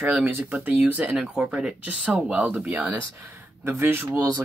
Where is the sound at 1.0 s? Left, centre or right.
Centre.